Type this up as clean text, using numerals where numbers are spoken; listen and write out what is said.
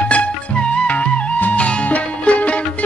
(no speech)